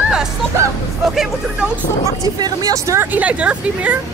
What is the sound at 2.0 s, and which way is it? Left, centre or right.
Speech, right.